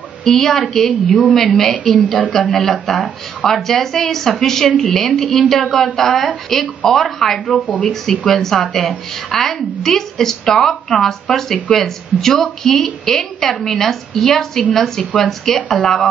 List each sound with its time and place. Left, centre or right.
0.2 s a woman's voice: centre
1.0 s a woman's voice: left
1.3 s a woman's voice: centre